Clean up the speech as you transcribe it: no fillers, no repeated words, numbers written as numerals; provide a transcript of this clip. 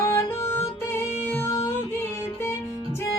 আলোতে ও গীতে।